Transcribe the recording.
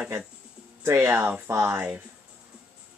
Like a 3 out of 5.